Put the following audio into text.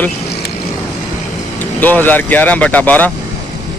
2011/12।